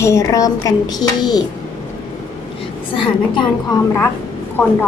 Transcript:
เริ่มกันที่ สถานการณ์ความรักคนรอ